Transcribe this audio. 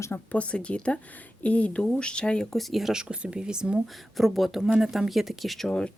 Можна посидіти і йду ще якусь іграшку собі візьму в роботу. У мене там є такі, що